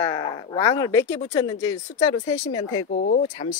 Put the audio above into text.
왕을 몇 개 붙였는지 숫자로 세시면 되고, 잠시.